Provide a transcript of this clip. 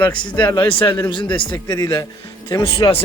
Siz değerli hayırseverlerimizin destekleriyle temiz suya.